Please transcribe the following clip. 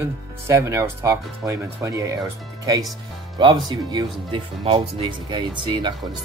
7 hours talking time and 28 hours with the case. But obviously with using different modes in these like ANC and that kind of stuff.